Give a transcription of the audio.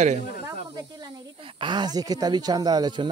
Va a competir la negrita. Ah, sí, es que esta bicha anda lesionada.